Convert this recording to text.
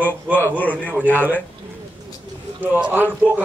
go agoro ni onyale. To an pok.